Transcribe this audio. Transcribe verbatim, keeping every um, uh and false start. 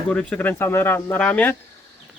Góry przykręcane ra- na ramię.